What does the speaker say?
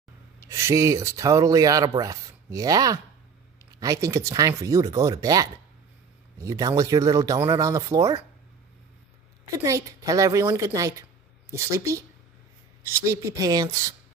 She is totally out of breath. Yeah. I think it's time for you to go to bed. Are you done with your little donut on the floor? Good night. Tell everyone good night. You sleepy? Sleepy pants.